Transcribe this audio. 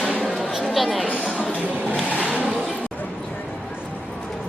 충전해야겠다.